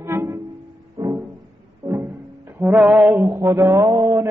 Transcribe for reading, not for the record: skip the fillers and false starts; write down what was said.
تو را خدا.